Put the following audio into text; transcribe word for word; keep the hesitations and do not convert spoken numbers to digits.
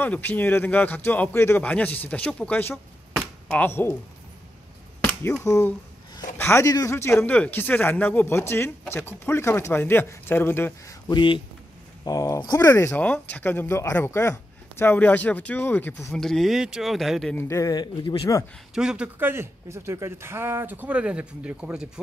피니언이라든가 각종 업그레이드가 많이 할 수 있습니다. 쇼 볼까요? 쇼? 아호, 유후. 바디도 솔직히 여러분들 기스가 잘 안 나고 멋진 제 폴리카보네이트 바디인데요. 자, 여러분들 우리 어, 코브라에 대해서 잠깐 좀 더 알아볼까요? 자, 우리 아시다시피 쭉 이렇게 부품들이 쭉 나열되어 있는데 여기 보시면 저기서부터 끝까지, 여기서부터 여기까지 다 저 코브라에 대한 제품들이 코브라 제품.